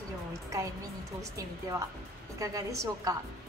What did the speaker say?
資料を一回目に通してみてはいかがでしょうか。